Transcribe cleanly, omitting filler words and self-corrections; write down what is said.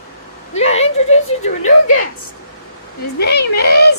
We gotta introduce you to a new guest. His name is...